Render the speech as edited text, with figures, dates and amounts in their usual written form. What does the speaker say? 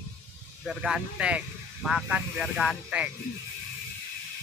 Biar ganteng, makan biar ganteng.